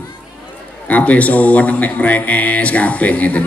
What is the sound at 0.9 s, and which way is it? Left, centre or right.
A man's voice, left.